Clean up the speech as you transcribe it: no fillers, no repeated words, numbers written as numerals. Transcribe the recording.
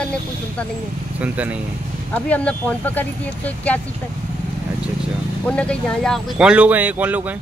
कोई सुनता नहीं है। सुनता नहीं है। अभी हमने फोन पर करी थी 181 पे। अच्छा। उन्होंने कही यहाँ जाओ। कौन लोग हैं ये, कौन लोग हैं?